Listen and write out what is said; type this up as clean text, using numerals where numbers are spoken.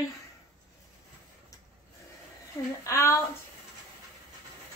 And out.